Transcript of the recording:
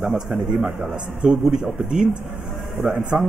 Damals keine D-Mark da lassen. So wurde ich auch bedient oder empfangen.